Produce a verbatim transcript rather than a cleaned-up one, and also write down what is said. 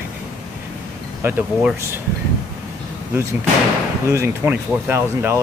A divorce, losing twenty, losing twenty-four thousand dollars.